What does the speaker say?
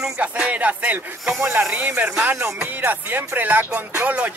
Nunca serás él, como en la rima, hermano, mira, siempre la controlo.